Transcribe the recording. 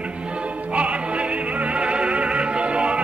(no speech)